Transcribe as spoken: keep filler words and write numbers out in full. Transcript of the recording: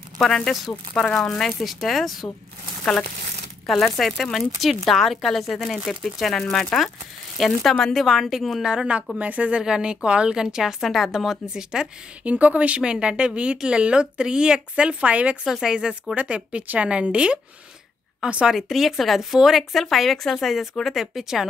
Super అంటే సూపర్గా ఉన్నాయి sister. Super colour colours అయితే మంచి డార్క్ కలర్స్ అయితే నేను తెప్పించాను అనమాట. ఎంతమంది వాంటింగ్ ఉన్నారో నాకు మెసేజర్ కానీ కాల్ కానీ చేస్తుంటే అర్థమవుతుంది సిస్టర్. ఇంకొక విషయం ఏంటంటే వీటిలలో three X L five X L sizes కూడా తెప్పించానండి. Sorry, three XL కాదు, four X L five X L sizes కూడా తెప్పించాను.